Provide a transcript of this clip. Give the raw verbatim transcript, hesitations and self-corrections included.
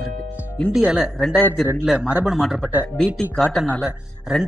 இருக்கு. இந்தியால ரெண்டாயிரத்தி ரெண்டுல மரபணு மாற்றப்பட்ட பிடி காட்டனால.